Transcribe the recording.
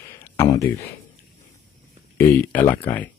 আমাদের এই এলাকায়।